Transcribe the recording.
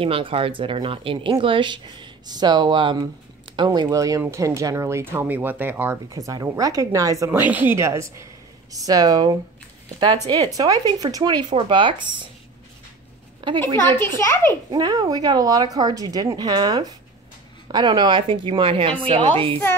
Pokemon cards that are not in English. So only William can generally tell me what they are because I don't recognize them like he does. So, but that's it. So I think for 24 bucks, I think we did not too shabby. No, we got a lot of cards you didn't have. I don't know. I think you might have some of these.